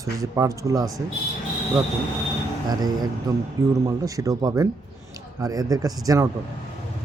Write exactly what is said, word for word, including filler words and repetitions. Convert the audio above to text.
যে পার্টসগুলো আছে পুরাতন আর এই একদম পিওর মালটা সেটাও পাবেন। আর এদের কাছে জেনারেটর।